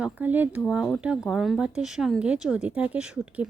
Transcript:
সকালে ধোয়া ওঠা গরম ভাতের সঙ্গে যদি থাকে শুটকি।